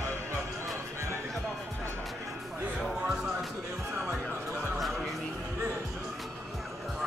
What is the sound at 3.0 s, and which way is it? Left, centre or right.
Music, centre.